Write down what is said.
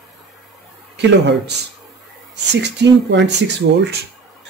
Kilohertz, 16.6 volt.